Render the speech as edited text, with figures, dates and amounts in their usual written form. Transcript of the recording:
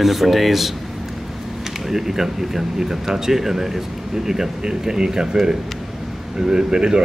In there for days. You can touch it and then you can feel it. Very dry.